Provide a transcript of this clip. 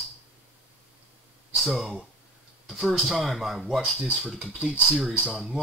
So, the first time I watched this for the complete series online.